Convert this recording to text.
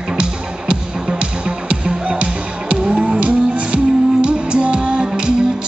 Overthrew a dark.